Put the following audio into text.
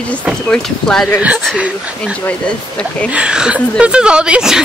Just were too flattered to enjoy this, okay? This is all these.